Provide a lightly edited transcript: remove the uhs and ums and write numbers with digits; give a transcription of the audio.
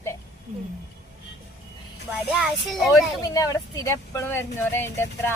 വടി ആവശ്യമില്ല. ഓർക്ക് പിന്നെ അവിടെ സ്ഥിരം എപ്പോഴും വരുന്നവരെ എത്ര.